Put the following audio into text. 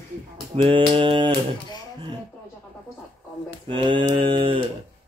Be. Kapolres Metro Jakarta Pusat, Kombes Be.